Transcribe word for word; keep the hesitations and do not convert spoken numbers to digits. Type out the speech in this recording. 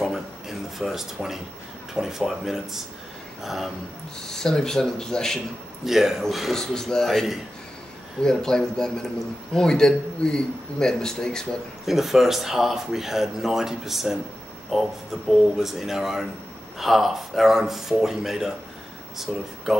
From it in the first twenty, twenty-five minutes. Um, seventy percent of the possession yeah, it was, was, was there. eighty. We had to play with bare minimum. When we did, we, we made mistakes, but I think the first half we had ninety percent of the ball was in our own half, our own forty metre sort of goal.